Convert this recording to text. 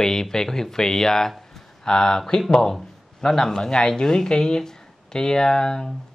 Về cái huyệt vị khuyết bồn, nó nằm ở ngay dưới cái.